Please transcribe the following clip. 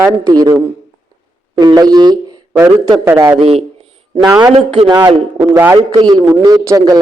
தீரும். பிள்ளையே, வருத்தப்படாதே. நாளுக்கு நாள் உன் வாழ்க்கையில் முன்னேற்றங்கள்.